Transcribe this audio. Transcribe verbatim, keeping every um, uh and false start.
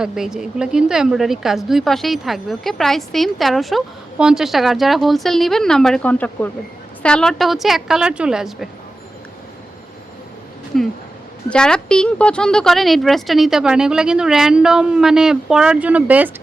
থাকবে। এই যে এগুলো কিন্তু এমব্রয়ডারি কাজ দুই পাশেই থাকবে। ওকে, প্রাইস সেম তেরোশো পঞ্চাশ টাকা। আর যারা হোলসেল নেবেন, নাম্বারে কন্ট্যাক্ট করবেন। স্যালোয়ারটা হচ্ছে এক কালার চলে আসবে। হুম যারা পিঙ্ক পছন্দ করেন, এই ড্রেসটা নিতে পারেন। এগুলো কিন্তু র্যান্ডম মানে পরার জন্য বেস্ট।